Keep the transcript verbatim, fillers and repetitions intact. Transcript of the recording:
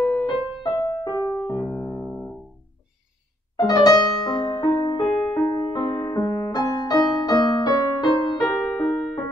(no speech)